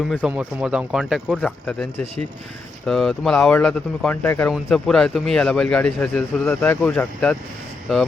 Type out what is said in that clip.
तुम्ही समोर समोर जाऊन कॉन्टॅक्ट करू शकता त्यांच्याशी. तर तुम्हाला आवडला तर तुम्ही कॉन्टॅक्ट करा. उंच पुरा आहे, तुम्ही याला बैलगाडी शर्यत सुद्धा तयार करू शकतात. तर.